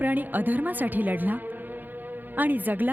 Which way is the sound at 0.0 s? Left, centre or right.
Right.